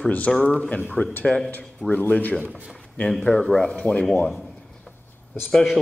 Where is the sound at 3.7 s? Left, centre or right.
Left.